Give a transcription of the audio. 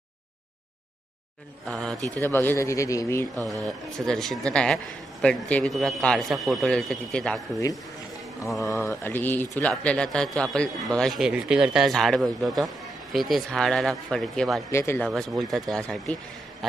तिथे तर बघितलं, तिथे देवी चं दर्शन तर नाही आहे, पण ते मी तुला कारचा फोटो नंतर तिथे दाखवेल. आणि इथून आपल्याला आता ते आपण बघा एंट्री करताना झाड बघितलं होतं, ते झाडाला फडके बांधले, ते लवस बोलतात त्यासाठी.